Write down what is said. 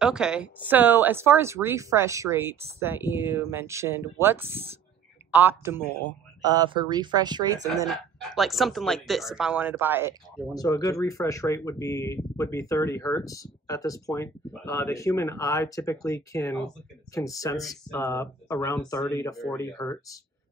Okay, so as far as refresh rates that you mentioned, what's optimal for refresh rates? And then like something like this, if I wanted to buy it. So a good refresh rate would be 30 hertz at this point. The human eye typically can sense around 30 to 40 hertz.